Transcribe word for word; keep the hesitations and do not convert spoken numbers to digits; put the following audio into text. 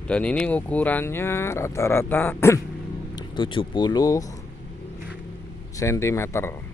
Dan ini ukurannya rata-rata tujuh puluh sentimeter.